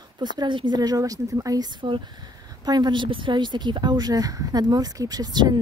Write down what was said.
Posprawdzać mi zależało właśnie na tym Icefall. Powiem wam, żeby sprawdzić takiej w aurze nadmorskiej, przestrzennej.